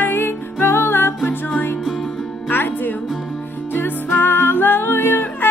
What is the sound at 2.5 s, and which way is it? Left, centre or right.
Music, left.